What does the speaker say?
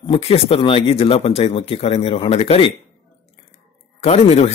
ಮುಖ್ಯಸ್ಥರನ್ನಾಗಿ ಜಿಲ್ಲಾ ಪಂಚಾಯತ್ ಮುಖ್ಯ ಕಾರ್ಯನಿರ್ವಹಣಾಧಿಕಾರಿ ಕಾರ್ಯನಿರ್ವಹಿಸುತ್ತಿದ್ದಾರೆ.